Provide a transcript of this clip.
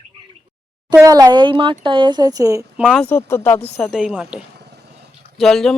রাত্রেবেলা এই মাঠটায় এসেছে মাছ ধরতো দাদুর সাথে এই মাঠে। জল জমে।